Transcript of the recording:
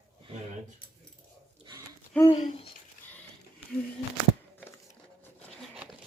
Evet.